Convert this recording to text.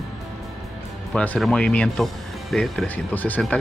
Puede hacer el movimiento de 360